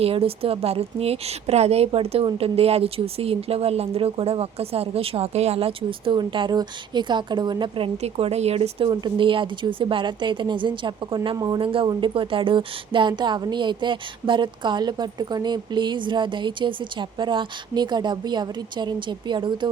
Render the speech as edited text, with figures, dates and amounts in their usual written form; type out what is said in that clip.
ఏడుస్తూ భరత్ని ప్రాధేయపడుతూ ఉంటుంది. అది చూసి ఇంట్లో వాళ్ళందరూ కూడా ఒక్కసారిగా షాక్ అయ్యి అలా చూస్తూ ఉంటారు. ఇక అక్కడ ఉన్న ప్రణతి కూడా ఏడుస్తూ ఉంటుంది. అది చూసి భరత్ అయితే నిజం చెప్పకుండా మౌనంగా ఉండిపోతాడు. దాంతో అవని అయితే భరత్ కాళ్ళు పట్టుకొని ప్లీజ్ రా, దయచేసి చెప్పరా, నీకు ఆ డబ్బు ఎవరిచ్చారని చెప్పి అడుగుతూ.